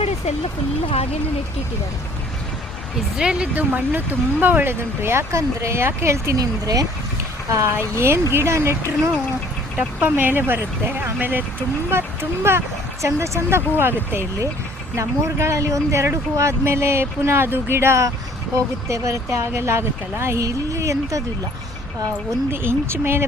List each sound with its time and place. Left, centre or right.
3.2 s speech: centre
3.5 s speech: right
6.3 s speech: right
7.5 s speech: right
9.7 s speech: right
14.9 s speech: right
22.5 s speech: right